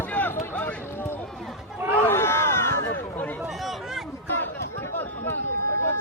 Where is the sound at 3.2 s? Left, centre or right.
Left.